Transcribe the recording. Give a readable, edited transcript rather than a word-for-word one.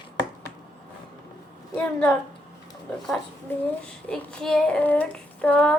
24 kaç? 1, 2, 3, 4.